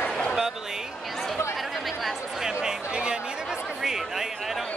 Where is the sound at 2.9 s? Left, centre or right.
Right.